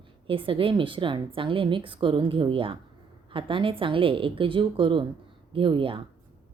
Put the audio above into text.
हे सगळे मिश्रण चांगले मिक्स करून घेऊया. हाताने चांगले एकजीव करून घेऊया.